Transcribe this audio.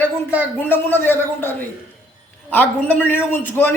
ఎర్రగుంట్ల గుండమున్నది ఎర్రగుంట అని ఆ గుండంలో నీళ్ళు ఉంచుకొని.